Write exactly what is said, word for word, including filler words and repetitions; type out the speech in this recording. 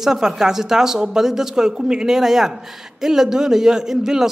Safarkaasi, taas oo badi dadku ay ku micneynayaan in la doonayo in Villa.